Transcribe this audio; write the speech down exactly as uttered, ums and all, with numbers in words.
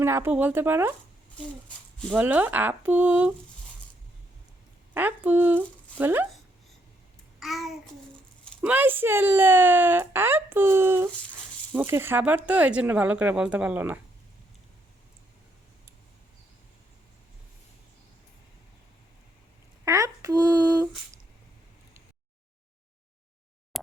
আপু বলতে পারো? বলো আপু, আপু বলো। মাশাআল্লাহ আপু। মুখে খাবার তো এই জন্য ভালো করে বলতে পারলো না। আপু।